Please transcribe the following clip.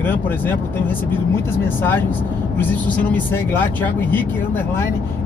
Por exemplo, tenho recebido muitas mensagens. Inclusive, se você não me segue lá, Thiago Henrique underline.